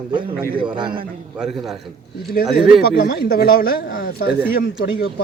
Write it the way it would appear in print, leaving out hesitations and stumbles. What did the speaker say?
வந்து வராங்க, வருகிறார்கள். இதுல பார்க்கலாமா? இந்த விழாவில் சிஎம் தொடங்கி.